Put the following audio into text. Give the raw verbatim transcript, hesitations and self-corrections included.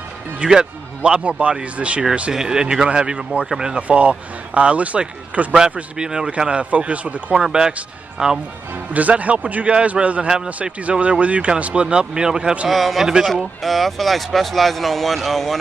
You got a lot more bodies this year, and you're going to have even more coming in the fall. Uh, it looks like Coach Bradford's being able to kind of focus with the cornerbacks. Um, does that help with you guys rather than having the safeties over there with you, kind of splitting up and being able to have some individual? Um, I feel like, uh, I feel like specializing on one uh, one.